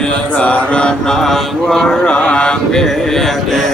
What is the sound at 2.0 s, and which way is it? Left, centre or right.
Speech, left.